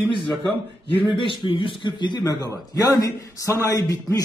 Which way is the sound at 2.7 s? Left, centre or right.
Left.